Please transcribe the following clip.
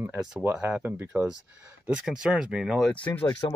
as to what happened, because this concerns me. You know, it seems like somebody